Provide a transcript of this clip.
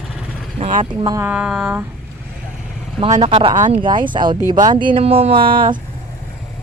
Ng ating mga nakaraan, guys. Oh, di ba? Hindi na mo.